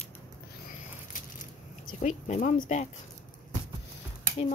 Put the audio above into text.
It's like, wait, my mom's back. Hey, Mom.